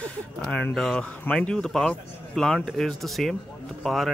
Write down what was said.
And mind you, the power plant is the same. The power